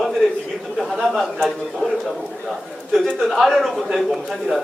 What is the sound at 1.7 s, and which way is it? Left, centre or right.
A man's voice, centre.